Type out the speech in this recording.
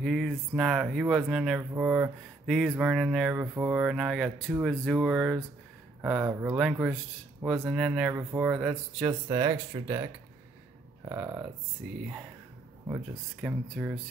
He wasn't in there before. These weren't in there before. Now I got two Azures. Relinquished wasn't in there before. That's just the extra deck. Let's see. We'll just skim through, see.